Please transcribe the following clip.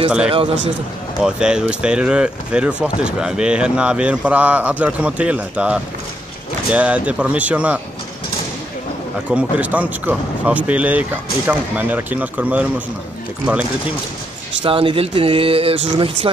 Leik. Já, það síðasta. Og þeir, þú veist, þeir eru flottir sko, en við, hérna, við erum bara allir að koma til. Þetta er bara mission að koma okkur í stand sko, fá spilið í gang, menn eru að kynnast hverjum öðrum og svona, það tekur bara lengri tíma. Staðan í deildinni er svo sem ekkert slæm.